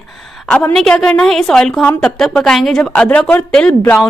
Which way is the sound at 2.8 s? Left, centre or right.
Left.